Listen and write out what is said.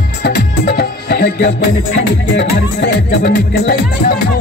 हे गे बन ठन के घर से जब निकलै।